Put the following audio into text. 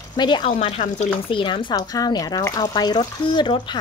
ไม่ได้เอามาทำจุลินทรีย์น้ำซาวข้าวเนี่ยเราเอาไปรดพืชรดผัก